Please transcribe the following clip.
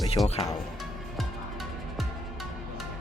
ไว้ชั่วคราว